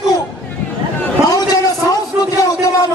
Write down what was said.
బహుజన సాంస్కృతిక ఉద్యమాలు.